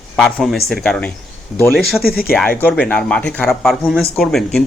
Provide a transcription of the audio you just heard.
পারফরমেন্সের কারণে। দলের সাথে থেকে আয় করবেন আর মাঠে খারাপ পারফরমেন্স করবেন, কিন্তু।